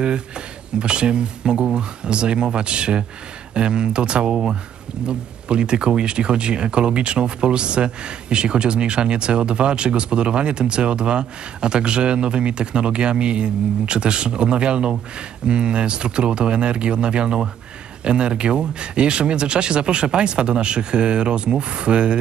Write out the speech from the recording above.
właśnie mogą zajmować się tą całą polityką, jeśli chodzi ekologiczną w Polsce, jeśli chodzi o zmniejszanie CO2, czy gospodarowanie tym CO2, a także nowymi technologiami, czy też odnawialną strukturą tą energii, odnawialną energią. I jeszcze w międzyczasie zaproszę Państwa do naszych rozmów.